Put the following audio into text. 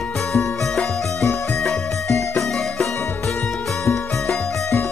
(no speech)